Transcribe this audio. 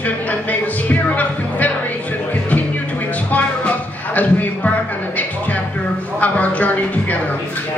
And may the spirit of Confederation continue to inspire us as we embark on the next chapter of our journey together.